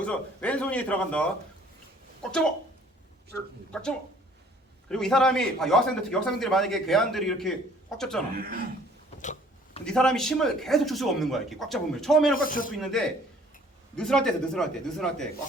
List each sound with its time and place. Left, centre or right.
0.0 s a man's voice: centre
3.7 s a man's voice: centre
8.4 s speech: right
9.2 s a sound: left
9.8 s a man's voice: centre
12.4 s speech: left
12.7 s a man's voice: centre